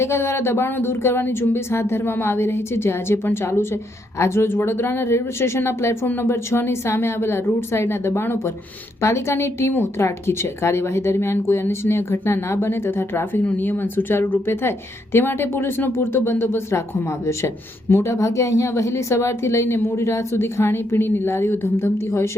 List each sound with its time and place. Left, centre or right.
0.0 s speech: left
13.4 s a woman's voice: left
18.0 s speech: left